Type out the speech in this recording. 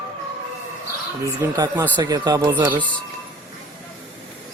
Düzgün takmazsak yatağı bozarız.